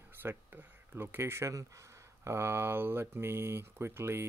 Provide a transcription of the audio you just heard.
Set location. Let me quickly